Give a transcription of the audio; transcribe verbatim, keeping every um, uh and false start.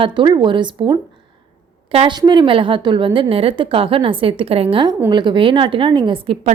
தூள் ஒரு ஸ்பூன், காஷ்மீரி மிளகாத்தூள் வந்து நிறத்துக்காக நான் சேர்த்துக்கிறேங்க. உங்களுக்கு வேணாட்டினா நீங்கள் ஸ்கிப்.